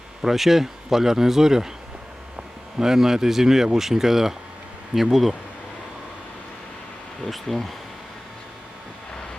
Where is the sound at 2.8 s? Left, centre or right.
Centre.